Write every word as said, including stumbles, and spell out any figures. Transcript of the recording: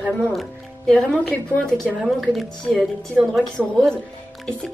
Vraiment, il y a vraiment que les pointes et qu'il y a vraiment que des petits, euh, des petits endroits qui sont roses. Et c'est